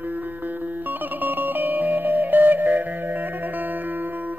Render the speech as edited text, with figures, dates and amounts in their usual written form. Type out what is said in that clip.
(no speech)